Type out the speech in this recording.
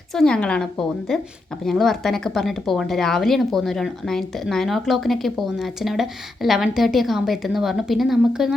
So ഞങ്ങളാണ് പോകുന്നത്. അപ്പോൾ ഞങ്ങൾ വർത്താനൊക്കെ പറഞ്ഞിട്ട് പോകണ്ട. രാവിലെയാണ് പോകുന്നത്, ഒരു 9 o'clock പോകുന്നത്. അച്ഛനവിടെ 11:30 ഒക്കെ ആകുമ്പോൾ എത്തുമെന്ന് പറഞ്ഞു. പിന്നെ നമുക്ക്